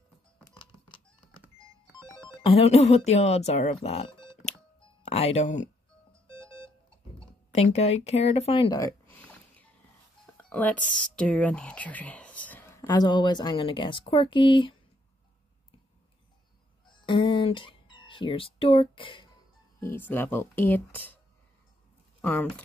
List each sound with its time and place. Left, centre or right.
0.6 s a sound: centre
2.2 s speech: left
7.5 s speech: left
9.1 s a sound: centre
10.3 s speech: centre
16.8 s speech: centre
19.8 s speech: centre
22.2 s speech: centre